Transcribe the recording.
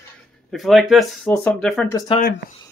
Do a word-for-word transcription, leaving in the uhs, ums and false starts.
If you like this, a little something different this time.